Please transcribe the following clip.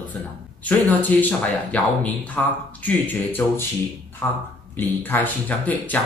分啊。所以呢，接下来呀，姚明他拒绝周琦，他离开新疆队，加。